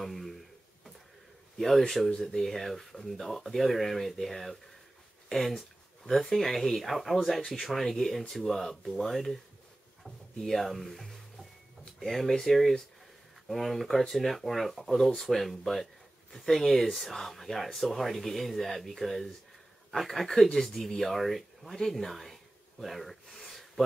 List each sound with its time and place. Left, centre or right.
0.0 s a sound: centre
2.0 s speech: centre
10.4 s speech: centre